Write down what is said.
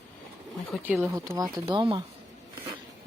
Ми хотіли готувати вдома.